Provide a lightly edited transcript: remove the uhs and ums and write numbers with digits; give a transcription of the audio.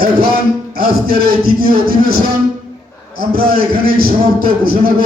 এখন আজকের এই দ্বিতীয় অধিবেশন আমরা এখানেই সমাপ্ত ঘোষণা।